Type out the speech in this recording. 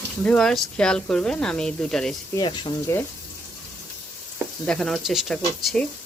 Viewers, খেয়াল করবেন আমি দুইটা রেসিপি একসঙ্গে দেখানোর চেষ্টা করছি।